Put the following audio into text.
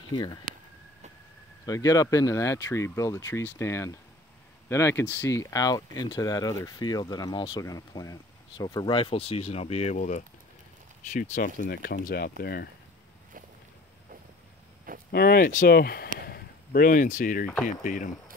Here. So I get up into that tree, build a tree stand. Then I can see out into that other field that I'm also going to plant. So for rifle season, I'll be able to shoot something that comes out there. All right, so brilliant cedar, you can't beat them.